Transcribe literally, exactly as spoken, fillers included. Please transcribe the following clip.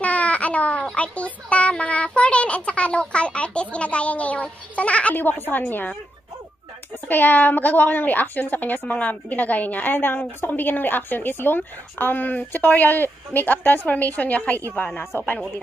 Na ano, artista, mga foreign and saka local artist, ginagaya niya yon. So, naa Aliw ako sa kanya. So, kaya magagawa ko ng reaction sa kanya sa mga ginagaya niya. And ang gusto kong bigyan ng reaction is yung um, tutorial makeup transformation niya kay Ivana. So, panoodin.